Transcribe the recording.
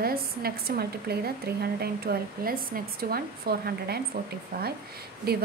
Next multiply the 312 plus next one 445.